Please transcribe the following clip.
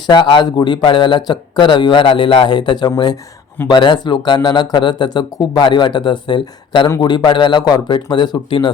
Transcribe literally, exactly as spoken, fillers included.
आज गुढीपाडव्याला चक्क रविवार आलेला आहे, त्याच्यामुळे बऱ्याच लोकांना ना खरंच त्याचं खूप भारी वाटत असेल, कारण गुढीपाडव्याला कॉर्पोरेटमध्ये सुट्टी नसते.